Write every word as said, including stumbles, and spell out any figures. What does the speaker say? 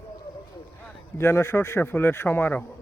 যেন সর্ষে ফুলের সমারোহ।